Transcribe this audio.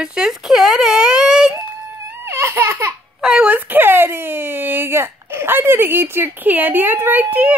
Was just kidding. I was kidding. I didn't eat your candy. It's right there.